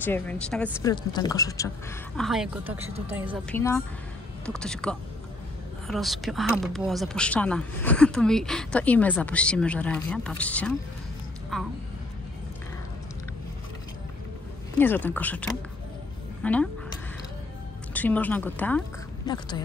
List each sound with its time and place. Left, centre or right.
0.0 s speech: centre
0.9 s speech: centre
2.1 s a woman's voice: centre
3.4 s speech: centre
14.8 s speech: centre
17.9 s speech: centre
19.2 s speech: centre